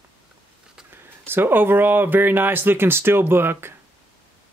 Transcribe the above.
So overall, a very nice looking steelbook.